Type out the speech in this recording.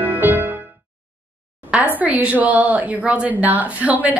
As per usual, your girl did not film an